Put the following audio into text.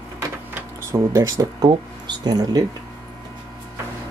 So that's the top scanner lid.